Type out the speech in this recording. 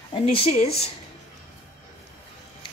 And this is